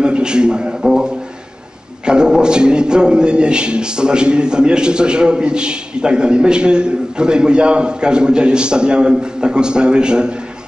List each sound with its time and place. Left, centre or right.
0.0 s a man's voice: right